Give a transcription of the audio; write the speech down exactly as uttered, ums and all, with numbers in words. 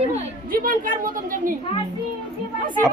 জীবনকার মতন যেমনি।